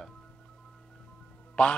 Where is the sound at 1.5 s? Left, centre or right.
Left.